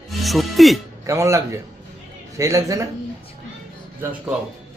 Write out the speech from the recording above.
সত্যি? কেমন লাগছে? সেই লাগছে না? Just wow.